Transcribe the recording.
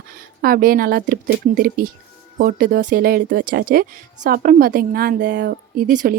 அப்படியே நல்லா திருப்பி திருப்பின்னு திருப்பி போட்டு தோசையெல்லாம் எடுத்து வச்சாச்சு. ஸோ அப்புறம் பார்த்திங்கன்னா அந்த இது சொல்லி.